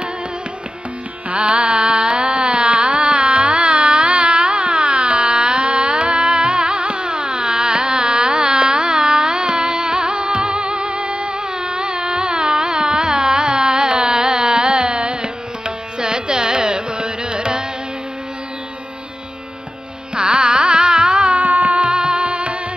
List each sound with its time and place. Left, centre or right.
1.3 s carnatic music: right
20.2 s carnatic music: right
21.4 s music: right
21.7 s music: right